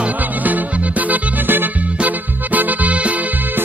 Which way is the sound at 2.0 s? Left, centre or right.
Right.